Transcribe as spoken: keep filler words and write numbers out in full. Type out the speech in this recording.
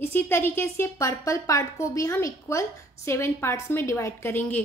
इसी तरीके से पर्पल पार्ट को भी हम equal seven parts में डिवाइड करेंगे।